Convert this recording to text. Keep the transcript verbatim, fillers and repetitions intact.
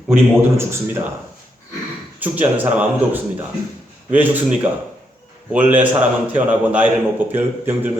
우리 모두는 죽습니다. 죽지 않는 사람 아무도 없습니다. 왜 죽습니까? 원래 사람은 태어나고 나이를 먹고 병, 병들면.